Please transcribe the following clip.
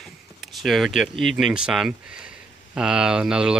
So you'll get evening sun. Another look.